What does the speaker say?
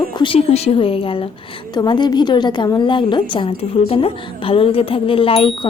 খুশি খুশি হয়ে গেল। তোমাদের ভিডিওটা কেমন লাগলো জানাতে ভুলবে না। ভালো লেগে থাকলে লাইক।